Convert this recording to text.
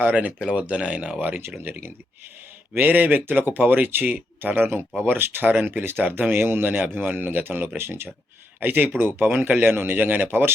అని పిలవద్దని ఆయన వారించడం జరిగింది. వేరే వ్యక్తులకు పవర్ ఇచ్చి తనను పవర్ స్టార్ అని పిలిస్తే అర్థం ఏముందని అభిమానులను గతంలో ప్రశ్నించారు. అయితే ఇప్పుడు పవన్ కళ్యాణ్ నిజంగానే పవర్